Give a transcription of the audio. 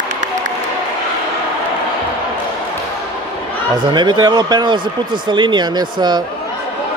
A zar ne bi trebalo penal da se puca sa linije, a ne sa...